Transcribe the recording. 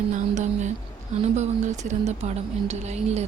நான் தாங்க. அனுபவங்கள் சிறந்த பாடம் என்ற லைன்ல.